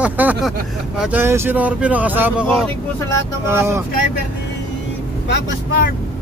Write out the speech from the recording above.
At ayan si Norvin, kasama ko. Good morning po sa lahat ng mga subscriber ni Papa's Farm.